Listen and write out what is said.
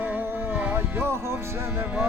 А його вже нема.